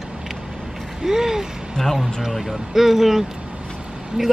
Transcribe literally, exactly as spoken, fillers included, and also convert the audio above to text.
That one's really good. Mm-hmm. You